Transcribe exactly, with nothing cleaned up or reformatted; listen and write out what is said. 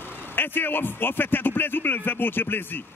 Èske w ap fè tèt ou plezi oubyen fè Bondye plezi?